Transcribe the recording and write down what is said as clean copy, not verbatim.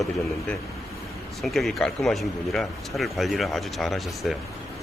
드렸는데 성격이 깔끔하신 분이라 차를 관리를 아주 잘 하셨어요.